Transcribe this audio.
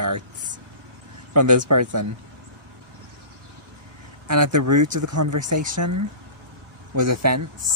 Arts from this person. And at the root of the conversation was offense.